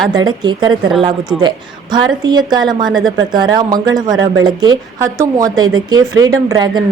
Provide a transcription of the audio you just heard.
ದಡಕ್ಕೆ ಕರೆತರಲಾಗುತ್ತಿದೆ. ಭಾರತೀಯ ಕಾಲಮಾನದ ಪ್ರಕಾರ ಮಂಗಳವಾರ ಬೆಳಗ್ಗೆ 10:35ಕ್ಕೆ ಫ್ರೀಡಂ ಡ್ರ್ಯಾಗನ್.